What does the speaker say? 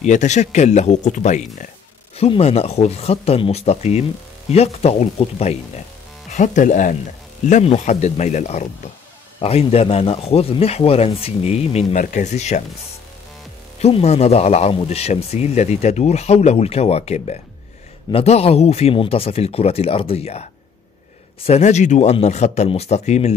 يتشكل له قطبين، ثم نأخذ خطأ مستقيم يقطع القطبين. حتى الآن لم نحدد ميل الأرض. عندما نأخذ محورا سيني من مركز الشمس، ثم نضع العمود الشمسي الذي تدور حوله الكواكب، نضعه في منتصف الكرة الأرضية، سنجد أن الخط المستقيم.